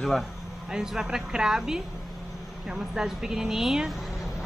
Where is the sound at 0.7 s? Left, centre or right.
Centre.